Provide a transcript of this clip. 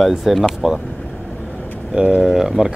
Badbaadisay naf badan. Marka.